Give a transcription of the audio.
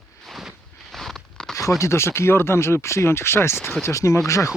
Wchodzi do rzeki Jordan, żeby przyjąć chrzest, chociaż nie ma grzechu.